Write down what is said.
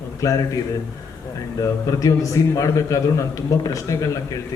ಒಂದು ಕ್ಲಾರಿಟಿ ಇದೆ. ಆ್ಯಂಡ್ ಪ್ರತಿಯೊಂದು ಸೀನ್ ಮಾಡಬೇಕಾದ್ರೂ ನಾನು ತುಂಬ ಪ್ರಶ್ನೆಗಳನ್ನ ಕೇಳ್ತೀನಿ.